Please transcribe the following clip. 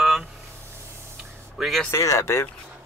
What do you guys say to that, babe?